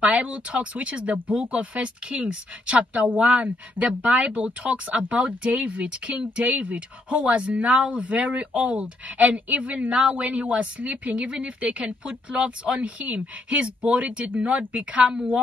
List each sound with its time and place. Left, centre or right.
0.0 s a woman's voice: right
10.8 s a woman's voice: right
11.1 s speech: right